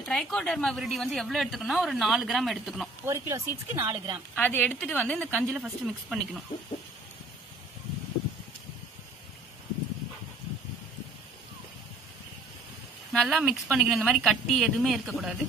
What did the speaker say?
Trichoderma viride வந்து எவ்வளவு எடுத்துக்கணும்னா ஒரு 4 கிராம் எடுத்துக்கணும். 1 கிலோ சீட்ஸ்க்கு 4 கிராம். அது எடுத்துட்டு வந்து இந்த கஞ்சில ஃபர்ஸ்ட் மிக்ஸ் பண்ணிக்கணும். நல்லா மிக்ஸ் பண்ணிக்கணும். இந்த மாதிரி கட்டி எதுவுமே இருக்கக்கூடாது.